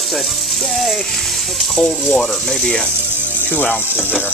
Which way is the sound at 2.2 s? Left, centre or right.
Centre.